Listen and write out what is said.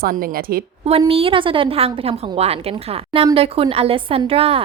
ซอน1อาทิตย์ วันนี้เราจะเดินทางไปทำของหวานกันค่ะนำโดยคุณอเลสซานดรา